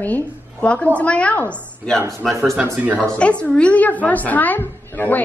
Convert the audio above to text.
Welcome to my house. Yeah, it's my first time seeing your house. It's really your first time?